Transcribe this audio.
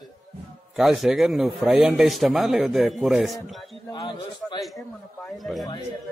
కాదు శేఖర్, నువ్వు ఫ్రై అంటే ఇష్టమా లేకపోతే కూర వేసుకుంటా? ఫ్రై.